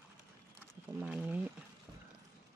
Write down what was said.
ประมาณนี้